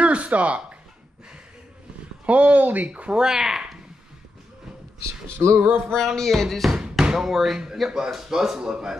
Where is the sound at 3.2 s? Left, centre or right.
Centre.